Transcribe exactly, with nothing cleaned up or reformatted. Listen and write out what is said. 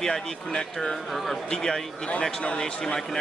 I D connector or, or D V I D connection over the H D M I connector.